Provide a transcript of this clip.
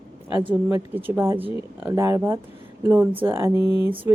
अजून मटकीची भाजी, डाळ भात, लोणचं आणि स्वीट.